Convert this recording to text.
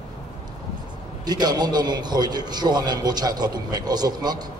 Ki kell mondanunk, hogy soha nem bocsáthatunk meg azoknak,